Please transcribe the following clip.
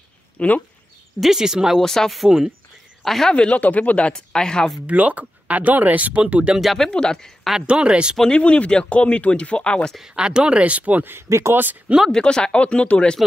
You know, this is my WhatsApp phone. I have a lot of people that I have blocked. I don't respond to them. There are people that I don't respond, even if they call me 24 hours. I don't respond because, not because I ought not to respond.